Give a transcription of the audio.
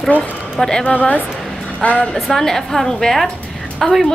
Frucht, whatever was. Es war eine Erfahrung wert, aber ich muss